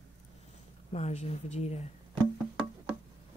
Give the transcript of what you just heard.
Majin Vegeta.